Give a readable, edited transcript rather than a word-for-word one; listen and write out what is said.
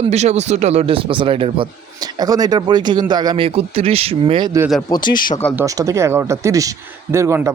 বিষয়বস্তুটা হলো dispatch rider পদ। এখন এটার পরীক্ষা কিন্তু আগামী 31 মে 2025 সকাল 10টা থেকে 11টা 30, 1.5 ঘন্টা।